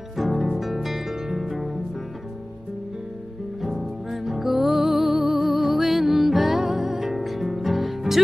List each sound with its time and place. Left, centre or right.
0.2 s music: centre
3.6 s music: centre
5.1 s music: centre
5.4 s music: centre